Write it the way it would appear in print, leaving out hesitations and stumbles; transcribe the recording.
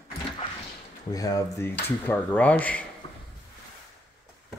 We have the two-car garage.